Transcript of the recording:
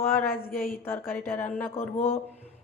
আজকে এই তরকারিটা রান্না করব।